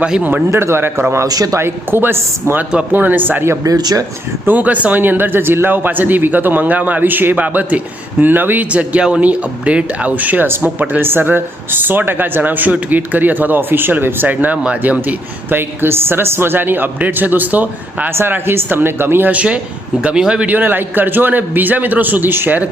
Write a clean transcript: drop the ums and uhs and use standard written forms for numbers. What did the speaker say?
મંડળ દ્વારા કરવામાં આવશે. તો આ એક ખૂબ જ મહત્વપૂર્ણ અને સારી અપડેટ છે. ટૂંક જ સમયની અંદર જે જિલ્લાઓ પાસેથી વિગતો મંગાવવામાં આવી છે એ બાબતે નવી જગ્યાઓની અપડેટ આવશે. હસમુખ પટેલ સર 100% જણાવશે ટ્વીટ કરી અથવા તો ઓફિશિયલ વેબસાઇટના માધ્યમથી. તો એક સરસ મજાની અપડેટ છે દોસ્તો. આશા રાખીશ તમને ગમી હશે. ગમી હોય વિડીયોને લાઇક કરજો અને બીજા મિત્રો સુધી શેર.